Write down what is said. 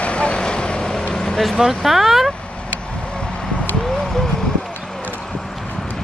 Chcesz voltar?